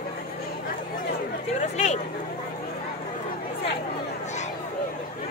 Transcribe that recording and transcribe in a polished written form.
Cikgu Rosli.